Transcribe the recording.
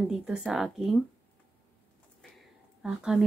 Dito sa aking camera.